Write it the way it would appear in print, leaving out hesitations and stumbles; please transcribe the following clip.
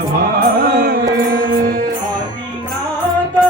व्हावे. आदिनाथ.